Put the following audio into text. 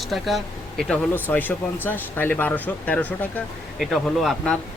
টাকা, এটা হলো 650, তাহলে 1200 1300 টাকা। এটা হলো আপনার।